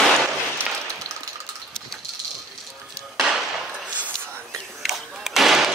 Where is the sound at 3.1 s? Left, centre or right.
Centre.